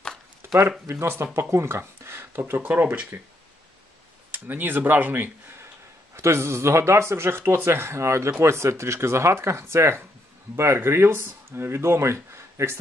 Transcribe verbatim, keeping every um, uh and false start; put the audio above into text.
Тепер відносно пакунка, тобто коробочки. На ній зображений, хтось здогадався вже, хто це, для когось це трішки загадка. Це Bear Grylls, відомий.